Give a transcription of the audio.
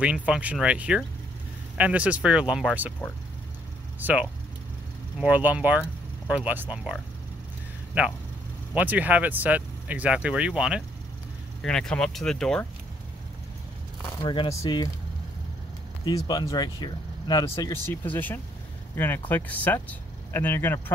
Lean function right here, and this is for your lumbar support. So more lumbar or less lumbar. Now, once you have it set exactly where you want it, you're going to come up to the door, and we're going to see these buttons right here. Now to set your seat position, you're going to click set, and then you're going to press